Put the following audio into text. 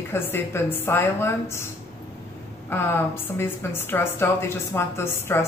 Because they've been silent. Somebody's been stressed out. They just want the stress.